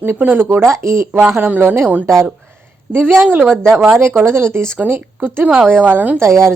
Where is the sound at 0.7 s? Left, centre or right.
Right.